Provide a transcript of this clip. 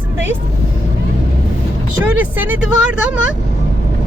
Şöyle senedi vardı ama.